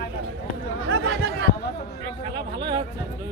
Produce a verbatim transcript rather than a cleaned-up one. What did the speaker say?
খেলা ভালোই হচ্ছে।